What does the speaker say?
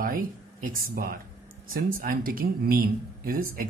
By x bar. Since I am taking mean, it is x.